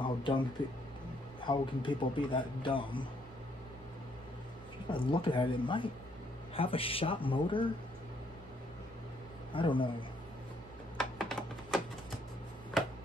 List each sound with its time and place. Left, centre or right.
0.0 s a sound: left
1.4 s a man's voice: left
4.8 s a man's voice: left
9.5 s a man's voice: left
11.0 s computer keyboard: centre